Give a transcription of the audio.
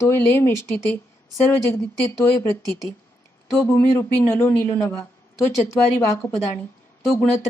तोय लेमेष्टिते सर्व जगदित्ते तोय प्रतीते. तो भूमिरूपी नलो नीलो नभा, तो चत्वारी वाकपदाणी, तो.